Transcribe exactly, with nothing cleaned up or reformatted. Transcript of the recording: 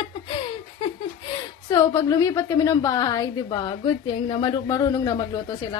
So, pag lumipat kami ng bahay, 'di ba? Good thing na marunong na magluto sila.